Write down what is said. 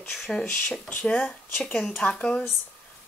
Chicken tacos.